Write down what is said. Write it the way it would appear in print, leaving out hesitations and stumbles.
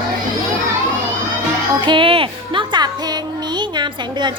โอเค นอกจากเพลงนี้งามแสงเดือน